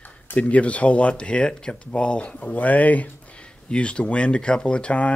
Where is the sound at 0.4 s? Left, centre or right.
Left.